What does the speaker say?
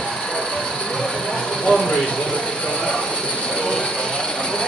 One reason.